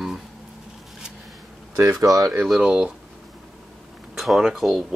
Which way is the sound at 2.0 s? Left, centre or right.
Right.